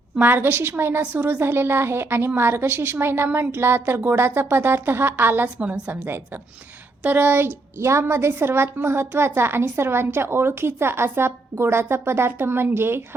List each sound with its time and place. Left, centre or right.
0.2 s a woman's voice: right
5.5 s a woman's voice: centre
6.1 s a woman's voice: right